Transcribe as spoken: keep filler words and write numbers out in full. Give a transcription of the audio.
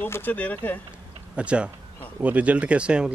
दो बच्चे दे रखे हैं। अच्छा, हाँ। वो रिजल्ट कैसे हैं? मतलब?